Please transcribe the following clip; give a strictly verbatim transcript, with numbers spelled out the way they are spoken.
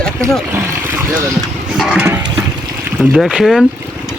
দেখেন।